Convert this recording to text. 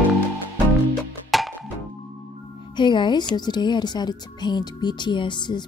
Hey guys, so today I decided to paint BTS's